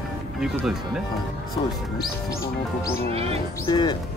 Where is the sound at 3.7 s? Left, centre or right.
Centre.